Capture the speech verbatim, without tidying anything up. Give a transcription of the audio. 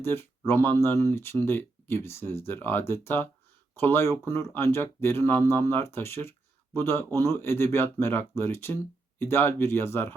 Romanlarının içinde gibisinizdir adeta. Kolay okunur ancak derin anlamlar taşır. Bu da onu edebiyat meraklıları için ideal bir yazar.